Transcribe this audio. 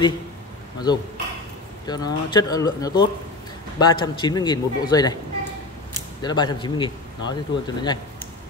Đi mà dùng cho nó chất lượng nó tốt. 390.000 một bộ dây này. Đấy là 390.000. Nói thì luôn cho nó nhanh.